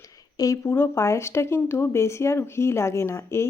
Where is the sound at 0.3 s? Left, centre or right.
Left.